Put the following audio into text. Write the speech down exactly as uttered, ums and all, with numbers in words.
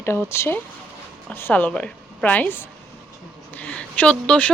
এটা হচ্ছে সালোয়ার। প্রাইস চোদ্দোশো।